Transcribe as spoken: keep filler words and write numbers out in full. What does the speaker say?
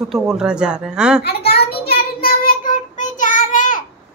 तू तो बोल रहा जा रहे हैं। हाँ। अरे गाँव नहीं जा रहे, नवे घाट पे जा रहे।